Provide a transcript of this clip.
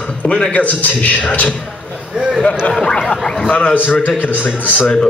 The winner gets a t-shirt. I know it's a ridiculous thing to say, but